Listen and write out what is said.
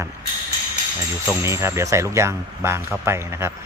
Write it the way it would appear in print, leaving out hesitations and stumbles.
อยู่ทรงนี้ครับ เดี๋ยวใส่ลูกยางบางเข้าไปนะครับ